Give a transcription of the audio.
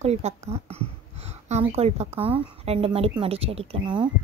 ஆம்கோல் பக்கம் 2 மடிப்பு மடிச்சு அடிக்கணும்.